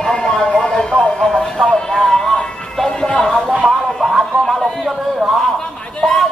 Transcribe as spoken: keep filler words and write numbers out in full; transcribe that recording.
同埋我哋都係透明兜嚟㗎嚇，盡量行過馬路，行過馬路邊一邊嚇。